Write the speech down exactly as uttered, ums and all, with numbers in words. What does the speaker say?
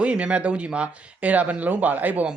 ရင်များများသုံးကြည့်မှာ error ဘယ်နှလုံးပါလဲအဲ့ပေါ်မှာ။